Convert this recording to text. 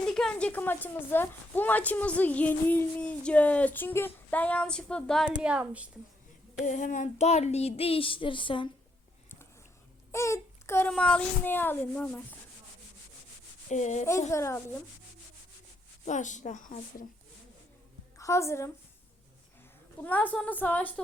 İlk önceki maçımızı, bu maçımızı yenilmeyeceğiz. Çünkü ben yanlışlıkla Darly'yi almıştım. Hemen Darly'yi değiştirsen. Edgar'ımı alayım, neyi alayım lan ben? Edgar'ı alayım. Başla, hazırım. Hazırım. Bundan sonra savaşta.